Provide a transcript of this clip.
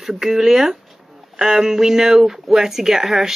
For Ghoulia, we know where to get her.